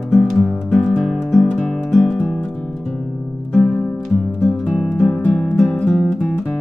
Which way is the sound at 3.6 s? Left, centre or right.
Centre.